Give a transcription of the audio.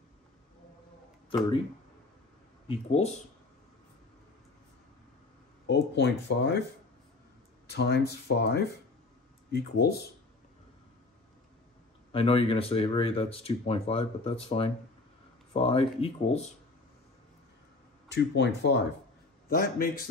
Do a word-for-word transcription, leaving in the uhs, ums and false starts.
thirty equals zero point five times five equals, I know you're gonna say, Ray, that's two point five, but that's fine. five equals two point five. That makes